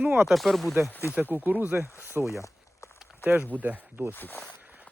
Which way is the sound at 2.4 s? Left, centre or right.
Left.